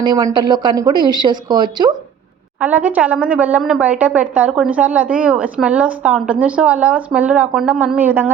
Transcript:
వంటల్లో కానీ కూడా యూజ్ చేసుకోవచ్చు. అలాగే చాలామంది బెల్లంని బయట పెడతారు, కొన్నిసార్లు అది స్మెల్ వస్తూ ఉంటుంది. సో అలా స్మెల్ రాకుండా మనం ఈ విధంగా.